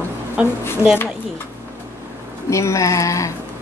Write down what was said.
Ông nêm là cái gì? Nêm.